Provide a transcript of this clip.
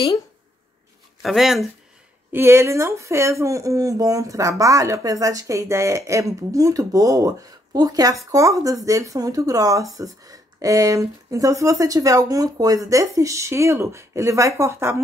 Tá vendo? E ele não fez um bom trabalho, apesar de que a ideia é muito boa, porque as cordas dele são muito grossas. Então, se você tiver alguma coisa desse estilo, ele vai cortar.